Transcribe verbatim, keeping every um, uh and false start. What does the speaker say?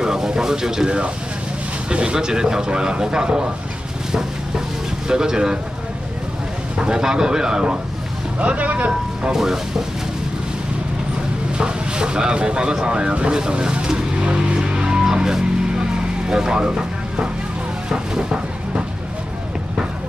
啦，五百阁招一个啦，彼边阁一个跳出来啦，五百块啦，再阁一个，五百个有欲来无？来，这个包过啊！来啊，五百阁三个啊，你欲转来？含的，五百了。